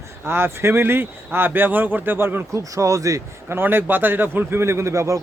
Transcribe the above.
Family ব্যবহার করতে পারবেন খুব সহজে, কারণ অনেক বাতাস এটা ফুল ফ্যামিলি কিন্তু ব্যবহার।